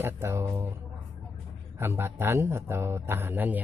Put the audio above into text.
Atau hambatan atau tahanan ya.